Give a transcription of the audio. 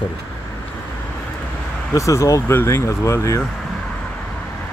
Sorry. This is old building as well here.